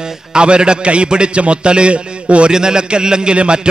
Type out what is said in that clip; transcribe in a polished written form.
അവരുടെ കൈപിടിച്ച് മുത്തല് ഒരു നിലക്കല്ലെങ്കിൽ മറ്റൊരു.